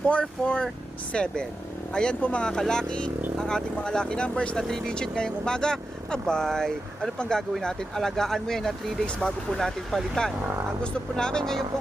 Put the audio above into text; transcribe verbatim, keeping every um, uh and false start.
four four seven. Ayan po mga kalaki, ang ating mga lucky numbers na three digit ngayong umaga. Abay, ano pang gagawin natin? Alagaan mo yan na three days bago po natin palitan. Ang gusto po namin ngayon po